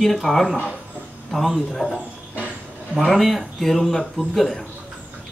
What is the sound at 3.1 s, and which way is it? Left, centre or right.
Speech, centre.